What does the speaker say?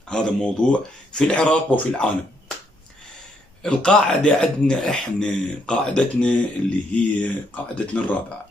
هذا موضوع في العراق وفي العالم. القاعدة عندنا إحنا، قاعدتنا اللي هي قاعدتنا الرابعة.